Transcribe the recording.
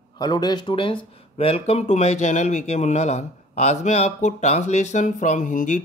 Hello dear students, welcome to my channel VK Munnalal. आज मैं आपको ट्रांसलेशन from Hindi.